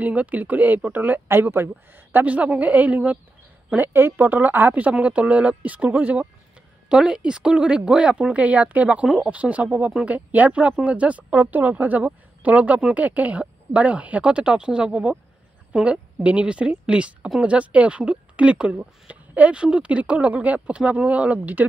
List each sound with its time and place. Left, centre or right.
0.0 s speech: right